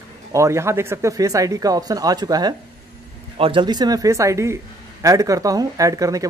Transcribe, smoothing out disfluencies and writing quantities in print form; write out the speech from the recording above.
और यहाँ देख सकते हो फेस आईडी का ऑप्शन आ चुका है। और जल्दी से मैं face ID add करता हूँ। ऐड करने के